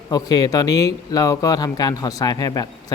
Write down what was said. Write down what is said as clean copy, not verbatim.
โอเค ตอนนี้เราก็ทำการถอดสายแพแบตใส่